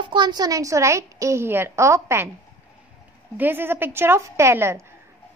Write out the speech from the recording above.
Consonant, so write A here, a pen. This is a picture of tailor.